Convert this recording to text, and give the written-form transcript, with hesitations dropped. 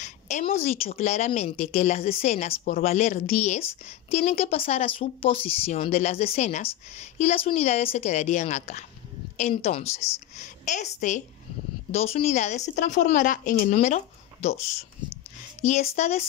Hemos dicho claramente que las decenas por valer 10 tienen que pasar a su posición de las decenas y las unidades se quedarían acá. Entonces, este 2 unidades se transformará en el número 2. Y esta